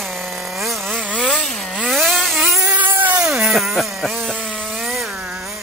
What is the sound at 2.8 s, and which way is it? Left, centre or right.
Cat, right.